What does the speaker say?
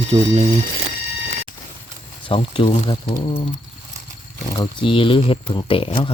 จูมหนึ่ง สองจูมครับผม เผิ่งเขาจีหรือเห็ดเผิ่งแตะเนาะครับ